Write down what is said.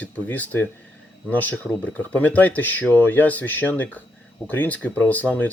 Відповісти в наших рубриках. Пам'ятайте, що я священник Української православної.